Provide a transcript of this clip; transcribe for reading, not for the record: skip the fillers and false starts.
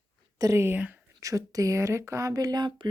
3, 4 кабеля.